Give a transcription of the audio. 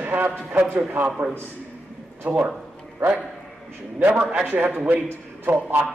Have to come to a conference to learn, right? You should never actually have to wait till